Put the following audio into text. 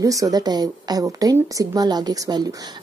So that I have obtained sigma log x value.